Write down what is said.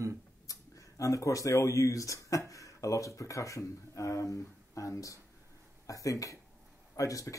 And of course they all used a lot of percussion, and I think I just became